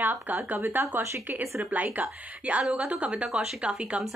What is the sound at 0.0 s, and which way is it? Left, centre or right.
A woman's voice, right.